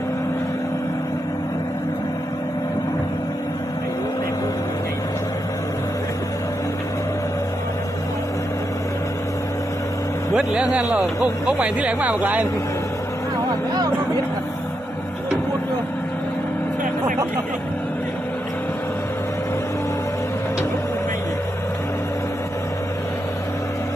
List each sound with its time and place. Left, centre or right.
10.3 s speech: centre